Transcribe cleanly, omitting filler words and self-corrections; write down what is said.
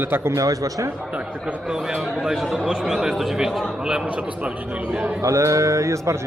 Ale taką miałeś właśnie? Tak, tylko że to miałem bodajże do 8, a to jest do 9, ale muszę to sprawdzić, na ilu miałem. Ale jest bardziej.